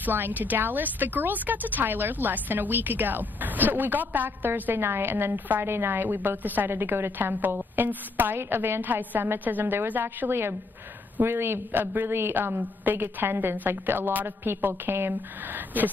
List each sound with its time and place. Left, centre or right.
0.0 s a woman's voice: right
6.7 s a woman's voice: right
15.1 s a woman's voice: right